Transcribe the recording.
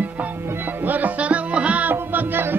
ورسره وه ابوبکر.